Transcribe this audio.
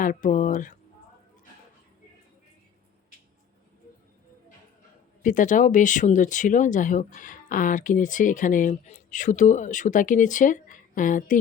তারপর ফিতাটাও বেশ সুন্দর ছিল। যাই হোক, আর কিনেছে এখানে সুতা কিনেছে।